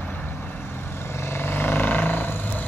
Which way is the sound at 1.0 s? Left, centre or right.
Left.